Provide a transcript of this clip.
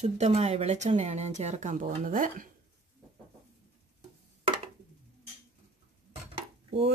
ശുദ്ധമായ വെളിച്ചെണ്ണയാണ് ഞാൻ ചേർക്കാൻ പോകുന്നത്.